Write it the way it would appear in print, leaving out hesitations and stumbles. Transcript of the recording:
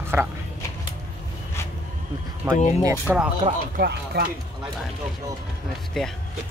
ក្រក់មក តួមកក្រក់ក្រក់ក្រក់ក្រក់ នេះផ្ទះ។